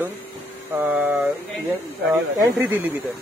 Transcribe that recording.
Entry दिली भितर.